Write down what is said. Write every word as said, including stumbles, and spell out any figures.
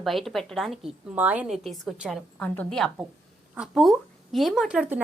బయట పెట్టడానికి మాయని తీసుకొచ్చాను అంటుంది అప్పు. అప్పు, ఏం మాట్లాడుతున్నా?